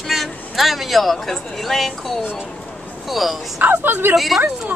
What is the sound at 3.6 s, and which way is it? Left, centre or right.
Speech, right.